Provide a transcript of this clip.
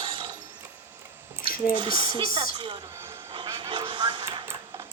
Şuraya bir sis. Atıyorum.